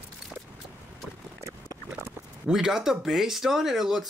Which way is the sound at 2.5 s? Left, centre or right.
Centre.